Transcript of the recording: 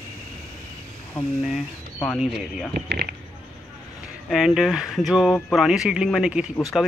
हमने पानी दे दिया। एंड जो पुरानी सीडलिंग मैंने की थी उसका भी